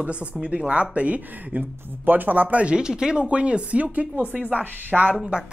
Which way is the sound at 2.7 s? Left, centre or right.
Right.